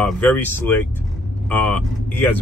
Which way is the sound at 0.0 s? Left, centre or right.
Centre.